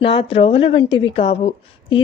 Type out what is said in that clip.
నా త్రోవల వంటివి కావు. ఈ